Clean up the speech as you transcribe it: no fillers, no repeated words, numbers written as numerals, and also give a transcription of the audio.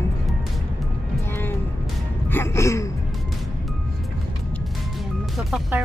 Yan. Yan, magpapa-car.